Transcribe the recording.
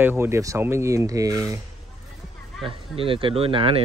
Cây hồ điệp 60.000 thì đây, những cái đôi lá này.